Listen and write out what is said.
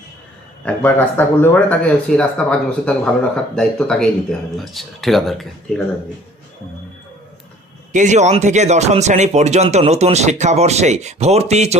একবার রাস্তা করলে পরে তাকে সেই রাস্তা 5 বছর তাকে ভালো রাখার দায়িত্ব তাকেই নিতে হবে। আচ্ছা, ঠিকাদারকে। ঠিকাদারকে। KG 1 থেকে দশম শ্রেণী পর্যন্ত নতুন শিক্ষাবর্ষে ভর্তি।